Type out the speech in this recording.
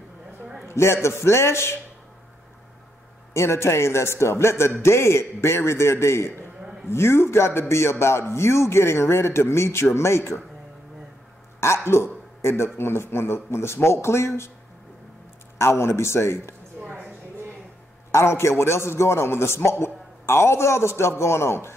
Let the flesh entertain that stuff. Let the dead bury their dead. You've got to be about you getting ready to meet your maker. I look, when the smoke clears, I want to be saved. I don't care what else is going on. When the smoke, all the other stuff going on.